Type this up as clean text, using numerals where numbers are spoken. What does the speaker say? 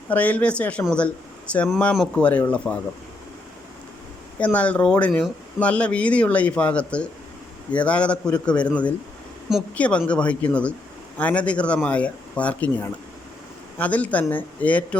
Railway station മുതൽ ചെമ്മാമുക്ക് വരെയുള്ള ഭാഗം. എന്നാൽ റോഡിന് നല്ല വീതിയുള്ള ഈ ഭാഗത്ത് ഗതാഗതക്കുരുക്ക് വരുന്നതിൽ മുഖ്യ പങ്ക് വഹിക്കുന്നത് അനധികൃതമായ പാർക്കിങ്ങാണ്. അതിൽ തന്നെ ഏറ്റവും.